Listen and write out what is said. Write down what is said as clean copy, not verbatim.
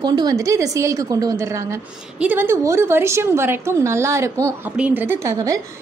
கொண்டு வந்துட்டு இதை சேலுக்கு கொண்டு வந்துடுறாங்க. இது வந்து ஒரு வருஷம் வரைக்கும் நல்லா இருக்கும் அப்படின்றது தகவல்.